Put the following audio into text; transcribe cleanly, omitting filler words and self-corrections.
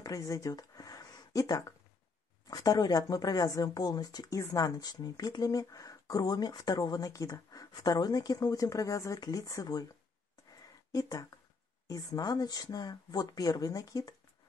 Произойдет. Итак, второй ряд мы провязываем полностью изнаночными петлями, кроме второго накида. Второй накид мы будем провязывать лицевой. Итак, изнаночная. Вот первый накид.